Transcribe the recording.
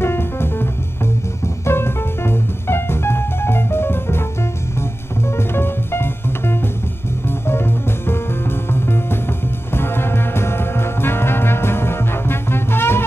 (no speech)